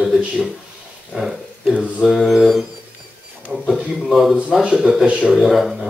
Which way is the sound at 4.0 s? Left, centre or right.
Centre.